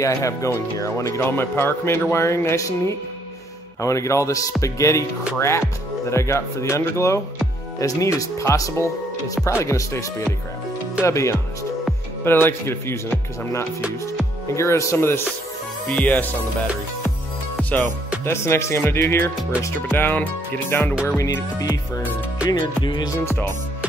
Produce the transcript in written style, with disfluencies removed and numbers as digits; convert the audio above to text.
I have going here. I want to get all my Power Commander wiring nice and neat. I want to get all this spaghetti crap that I got for the underglow as neat as possible. It's probably going to stay spaghetti crap, to be honest. But I like to get a fuse in it because I'm not fused. And get rid of some of this BS on the battery. So that's the next thing I'm going to do here. We're going to strip it down, get it down to where we need it to be for Junior to do his install.